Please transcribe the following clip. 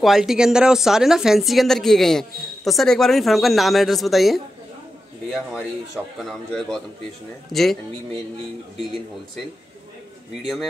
Quality के अंदर है और सारे ना फैंसी के अंदर किए गए हैं। तो सर एक बार अपनी फर्म का नाम एड्रेस बताइए। भैया हमारी शॉप का नाम जो है गौतम क्रिएशन है जी। And we mainly deal in wholesale. Video में।